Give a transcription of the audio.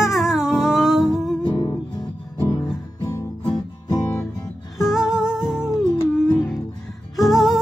Oh.